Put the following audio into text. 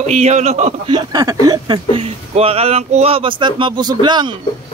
Ihaw, no? Kuha ka lang kuha, basta't mabusog lang.